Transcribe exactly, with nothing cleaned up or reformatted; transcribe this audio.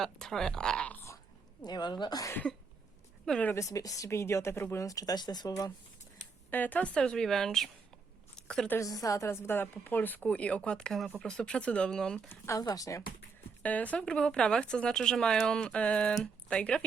Tri- Ach, nieważne. Może robię sobie z siebie idiotę, próbując czytać te słowa. E, Telstar's Revenge, która też została teraz wydana po polsku i okładkę ma po prostu przecudowną. A właśnie. E, Są w grubych oprawach, co znaczy, że mają e, tutaj grafikę.